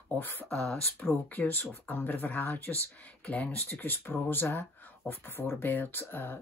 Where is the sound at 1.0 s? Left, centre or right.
Left.